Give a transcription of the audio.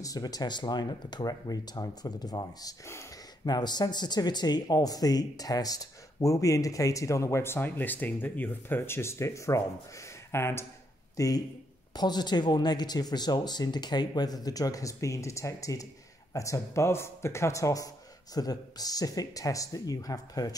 Of a test line at the correct read time for the device. Now, the sensitivity of the test will be indicated on the website listing that you have purchased it from, and the positive or negative results indicate whether the drug has been detected at above the cutoff for the specific test that you have purchased.